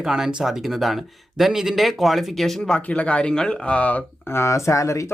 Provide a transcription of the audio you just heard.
കാണാൻ സാധിക്കുന്നതാണ്. Then ഇതിന്റെ ക്വാളിഫിക്കേഷൻ, ബാക്കിയുള്ള കാര്യങ്ങൾ, സാലറി.